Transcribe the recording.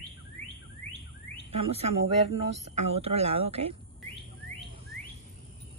Vamos a movernos a otro lado, ¿ok?